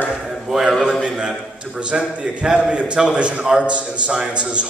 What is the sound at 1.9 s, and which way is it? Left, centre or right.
A man's voice, centre.